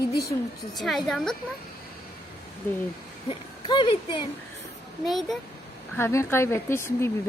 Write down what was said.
Gidişim uçuzu. Çaydanlık mı? Değil. Kaybettim. Neydi? Havin kaybetti şimdi.